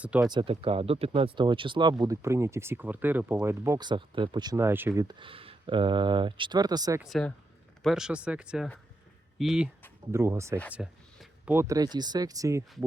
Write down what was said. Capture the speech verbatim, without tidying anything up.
Ситуація така: до п'ятнадцятого числа будуть прийняті всі квартири по вайтбоксах, те починаючи від е, четверта секція, перша секція і друга секція. По третій секції.